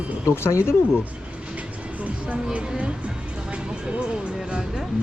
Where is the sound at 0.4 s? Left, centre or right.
Left.